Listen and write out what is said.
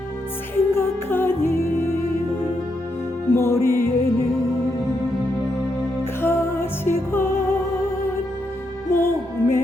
생각하니 머리에는 가시관 몸에.